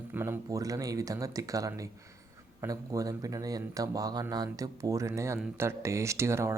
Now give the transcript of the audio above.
మనం పూరీలను ఈ విధంగా తిక్కాలండి. మనకు గోధుమ పిండి అనేది ఎంత బాగా నానితే పూరి అనేది అంత టేస్టీగా రావడం.